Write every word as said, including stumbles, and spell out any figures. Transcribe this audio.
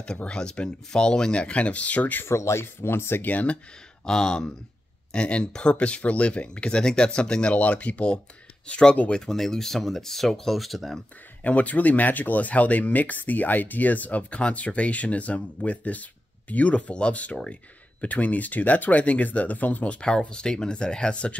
Of her husband, following that kind of search for life once again, um, and, and purpose for living, because I think that's something that a lot of people struggle with when they lose someone that's so close to them. And what's really magical is how they mix the ideas of conservationism with this beautiful love story between these two. That's what I think is the, the film's most powerful statement, is that it has such